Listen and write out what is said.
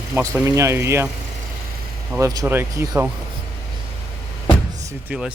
Масло міняю, є. Але вчора як їхав, світилась.